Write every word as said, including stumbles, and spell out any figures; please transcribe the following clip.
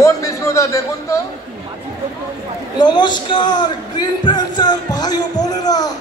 কোন বিষ্ণুদা দেখুন তো। নমস্কার গ্রিন ফ্রেন্ডসের ভাই ও বোনেরা।